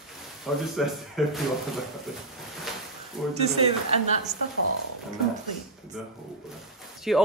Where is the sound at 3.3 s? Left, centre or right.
Centre.